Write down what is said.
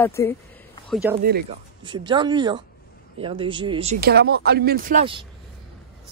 Regardez les gars, il fait bien nuit, hein. Regardez, j'ai carrément allumé le flash.